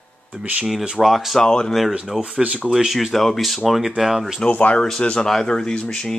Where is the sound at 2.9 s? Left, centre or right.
Centre.